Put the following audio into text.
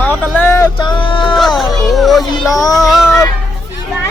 มากันแล้วจ้า โอ้ยยีราฟ